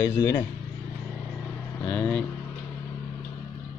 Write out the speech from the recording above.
Dưới này. Đấy.